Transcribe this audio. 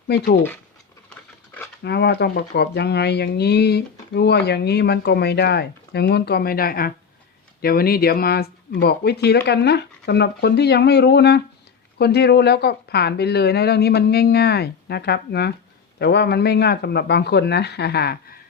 ไม่ถูก นะว่าต้องประกอบยังไงอย่างนี้รู้ว่าอย่างนี้มันก็ไม่ได้ อย่างงู้นก็ไม่ได้อะ เดี๋ยววันนี้เดี๋ยวมาบอกวิธีแล้วกันนะสำหรับคนที่ยังไม่รู้นะ คนที่รู้แล้วก็ผ่านไปเลยนะเรื่องนี้มันง่าย ๆนะครับนะ แต่ว่ามันไม่ง่ายสำหรับบางคนนะ